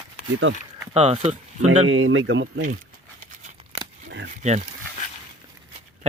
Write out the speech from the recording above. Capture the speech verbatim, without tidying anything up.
Dito. Oh, su- sundan. May, may gamot na eh. Yan.